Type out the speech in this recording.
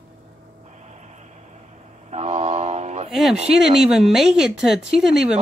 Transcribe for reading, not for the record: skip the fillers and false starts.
Damn, she didn't even make it to. She didn't even